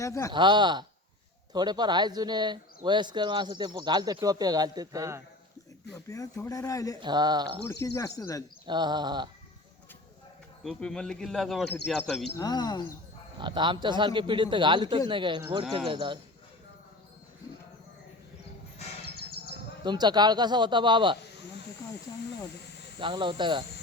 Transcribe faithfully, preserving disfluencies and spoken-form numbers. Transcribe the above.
आता. हा, थोडेफार आहेत जुने वयस्कर माणसं, ते घालते, टोप्या घालते काही. टोप्या थोड्या राहिले. हा. बोडके जास्त झाले. हा हा हा. टोपी म्हणलं की लाज वाटते ती आता बी. हा. आता आमच्यासारखी पिढी तर घालतच नाही काय, बोडकेच आहेत आज. तुमचा काळ कसा होता बाबा? आमचा काळ चांगला होता. चांगला होता का?